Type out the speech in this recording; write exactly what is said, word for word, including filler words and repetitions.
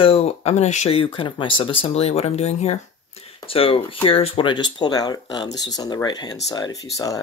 So I'm gonna show you kind of my subassembly, what I'm doing here. So here's what I just pulled out. Um, this was on the right-hand side if you saw that.